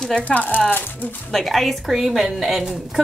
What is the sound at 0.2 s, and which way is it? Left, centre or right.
Speech, left.